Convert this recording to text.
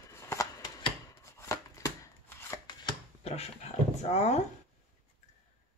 Proszę bardzo.